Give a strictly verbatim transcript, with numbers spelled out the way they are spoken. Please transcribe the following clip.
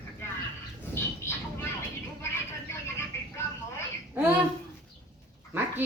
เออ มากิ